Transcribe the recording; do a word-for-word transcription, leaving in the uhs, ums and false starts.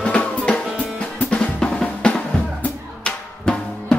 (no speech)